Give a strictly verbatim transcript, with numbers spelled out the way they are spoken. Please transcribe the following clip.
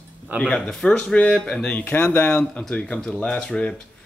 You got the first rib, and then you count down until you come to the last rib.